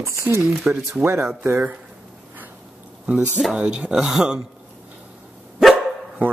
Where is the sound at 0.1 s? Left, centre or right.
Right.